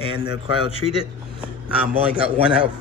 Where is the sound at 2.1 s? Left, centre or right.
Centre.